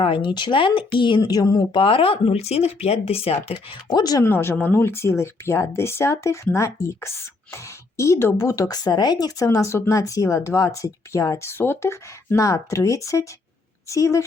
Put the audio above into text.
Крайній член і йому пара 0,5. Отже, множимо 0,5 на х. І добуток середніх – це в нас 1,25 на 30.